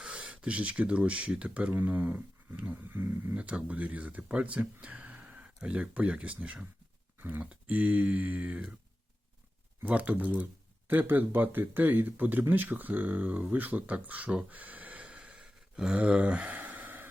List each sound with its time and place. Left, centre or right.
0.0 s speech: centre; by 3.3 s right
3.3 s speech: centre
9.8 s speech: centre
15.0 s a sound: centre